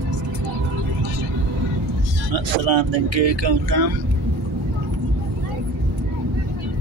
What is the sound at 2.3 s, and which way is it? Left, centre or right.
Speech, right.